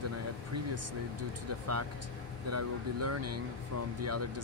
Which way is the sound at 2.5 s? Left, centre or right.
Right.